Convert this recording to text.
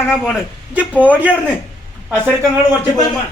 പോണ്. ഇജ്ജ് പോടിയാർന്ന് അസർക്കങ്ങൾ കുറച്ച് പോകുമ്പോ.